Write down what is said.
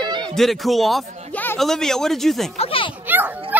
Did it cool off? Yes. Olivia, what did you think? Okay.